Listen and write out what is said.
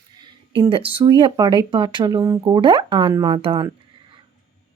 இந்த சுய படைப்பாற்றலும் கூட ஆன்மாதான்.